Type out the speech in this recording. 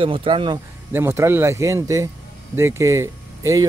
Demostrarle a la gente de que ellos.